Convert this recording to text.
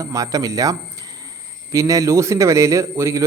മാറ്റമില്ല. പിന്നെ ലൂസിന്റെ വിലയിൽ 1 കിലോ.